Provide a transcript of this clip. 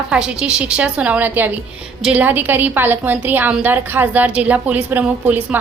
फाशीची शिक्षा सुनावण्यात यावी. जिल्हाधिकारी, पालकमंत्री, आमदार, खासदार, जिल्हा पोलीस प्रमुख, पोलीस.